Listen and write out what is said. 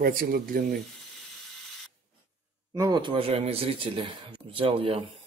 Хватило длины. Ну вот, уважаемые зрители, взял я.